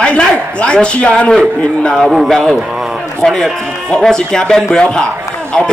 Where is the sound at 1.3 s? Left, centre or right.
Centre.